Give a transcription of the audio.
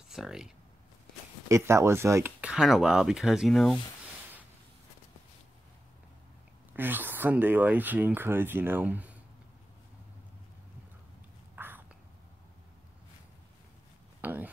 Sorry if that was like kind of loud because, you know, Sunday lighting, because, you know, I.